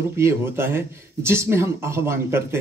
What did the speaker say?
रूप ये होता है जिसमें हम आह्वान करते।